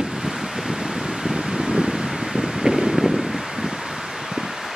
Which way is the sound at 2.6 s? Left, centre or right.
Centre.